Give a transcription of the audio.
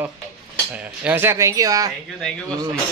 Ayan, sir, thank you ah. Thank you, boss.